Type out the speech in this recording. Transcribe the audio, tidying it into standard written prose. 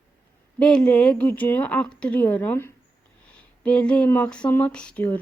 Belle'ye gücünü arttırıyorum. Belle'yi maxlamak istiyorum.